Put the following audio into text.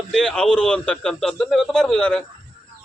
ಅವರು ಅಂತಕ್ಕಂಥದ್ದನ್ನು ಇವತ್ತು ಬರೆದಿದ್ದಾರೆ.